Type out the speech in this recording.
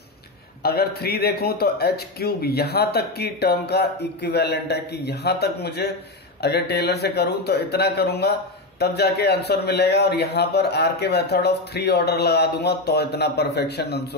अगर 3 देखूं तो h cube यहां तक की टर्म का इक्विवेलेंट है कि यहां तक मुझे अगर टेलर से करूं तो इतना करूंगा तब जाके आंसर मिलेगा, और यहां पर आर के method of 3 order लगा दूंगा तो इतना परफेक्शन आंसर।